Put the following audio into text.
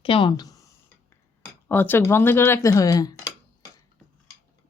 কেমন? ও, চোখ বন্ধ করে রাখতে হবে।